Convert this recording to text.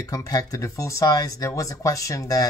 Compact to the full size. There was a question that